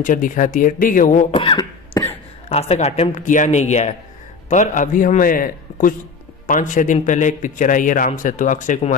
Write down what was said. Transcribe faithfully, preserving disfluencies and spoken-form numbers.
दिखाती है, ठीक है, वो आज तक अटेम्प्ट किया नहीं गया है। पर अभी हमें कुछ पाँच छः दिन पहले एक पिक्चर आई है राम सेतु, अक्षय कुमार।